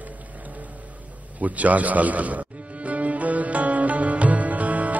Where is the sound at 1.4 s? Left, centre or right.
Right.